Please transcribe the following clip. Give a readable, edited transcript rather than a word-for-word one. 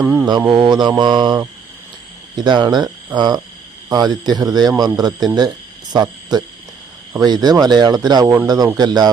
നമോ നമ. ഇതാണ് ആ ആദിത്യഹൃദയ മന്ത്രത്തിന്റെ സത്ത്. അപ്പോൾ ഇത് മലയാളത്തിലാവുകൊണ്ട് നമുക്ക്.